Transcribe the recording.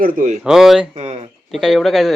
करतोय. होय. ते काय एवढं काय.